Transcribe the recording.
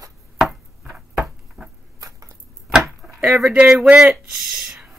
Everyday Witch.